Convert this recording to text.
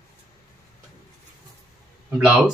Blouse.